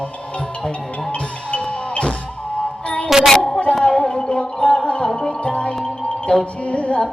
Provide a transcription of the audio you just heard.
ไปไหนล่ะ ไอ้ รักเจ้าดวงดาวด้วยใจ เจ้าเชื่อ